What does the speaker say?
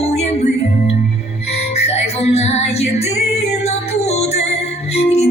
Мир, хай вона єдина буде. І